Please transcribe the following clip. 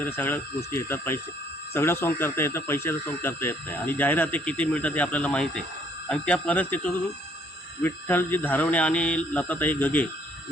सगळ्या गोष्टी येतात. पैसे सगळं सोंग करता येतं, पैशाचं सोंग करता येत नाही. आणि जाहिराती किती मिळतात ते आपल्याला माहीत आहे. आणि त्या परिस्थितीतून विठ्ठलजी धारवणे आणि लताताई गगे.